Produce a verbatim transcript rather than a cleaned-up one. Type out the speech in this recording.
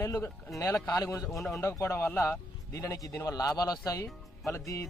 నెలలు నేల ఖాళీ ఉండ- ఉండకపోవడం వల్ల దీనికి దీనివల్ల లాభాలు వస్తాయి. మళ్ళీ దీ.